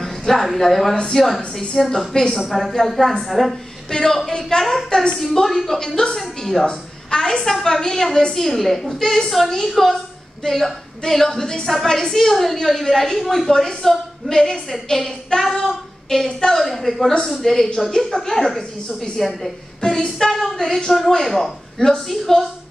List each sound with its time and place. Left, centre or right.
0.3 s a woman's voice: centre
3.3 s a woman's voice: centre
5.8 s a woman's voice: centre
6.1 s a woman's voice: centre
13.5 s a woman's voice: centre
19.8 s a sound: centre
20.2 s a woman's voice: centre